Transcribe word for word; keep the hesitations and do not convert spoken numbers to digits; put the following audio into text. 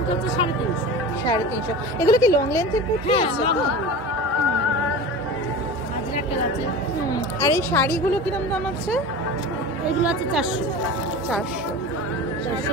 হচ্ছে সাড়ে তিনশো। সাড়ে তিনশো। এগুলো কি লং লেন্থের কুর্তি আছে তো? আজরাকের আছে। হুম। আর এই শাড়িগুলো কিরম দাম আছে? এগুলো আছে চারশো। চারশো। চারশো।